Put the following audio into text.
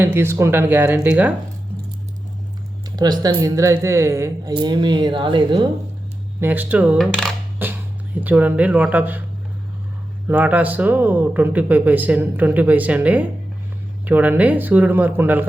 నేను తీసుకుంటాను గ్యారంటీగా. ప్రస్తుతానికి ఇందులో అయితే ఏమీ రాలేదు. నెక్స్ట్ ఇది చూడండి, లోటస్ 25 పైసే, 20 పైసే అండి. చూడండి, సూర్యుడి మార్కు ఉండాలి.